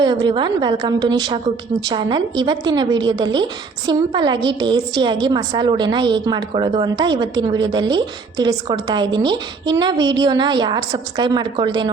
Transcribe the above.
Everyone, welcome to Nisha cooking channel. ಇವತ್ತಿನ ವಿಡಿಯೋದಲ್ಲಿ ಸಿಂಪಲಾಗಿ ಟೇಸ್ಟಿಯಾಗಿ ಮಸಾಲೆ ವಡೆನ ಹೇಗೆ ಮಾಡ್ಕೊಳ್ಳೋದು ಅಂತ ಇವತ್ತಿನ ವಿಡಿಯೋದಲ್ಲಿ ತಿಳಿಸ್ಕೊಡ್ತಾ ಇದ್ದೀನಿ. ಇನ್ನು ವಿಡಿಯೋನ ಯಾರು ಸಬ್ಸ್ಕ್ರೈಬ್ ಮಾಡ್ಕೊಳ್ದೆ.